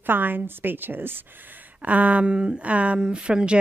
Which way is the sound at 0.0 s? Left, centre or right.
Right.